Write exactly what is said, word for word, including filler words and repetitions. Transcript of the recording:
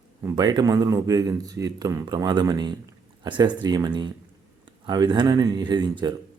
బయట మందులను ఉపయోగించటం ప్రమాదమని, అశాస్త్రీయమని ఆ విధానాన్ని నిషేధించారు.